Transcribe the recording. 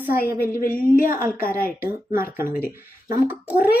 ആയ വലിയ വലിയ ആൾക്കാരായിട്ട് നടക്കണവർ. നമുക്ക് കുറേ.